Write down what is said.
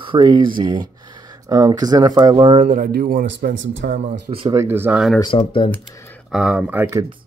Crazy. Because then if I learn that I do want to spend some time on a specific design or something, I could